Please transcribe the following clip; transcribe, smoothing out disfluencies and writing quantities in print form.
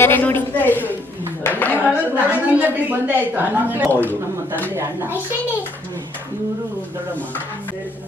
ನೋಡಿ. ಬಂದೇ ಆಯ್ತು. ನಮ್ಮ ತಂದೆ ಅಣ್ಣ, ಇವರು ದೊಡ್ಡಮ್ಮ.